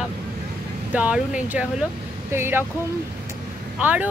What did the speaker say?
দারুণ এনজয় হলো। তো এইরকম আরও।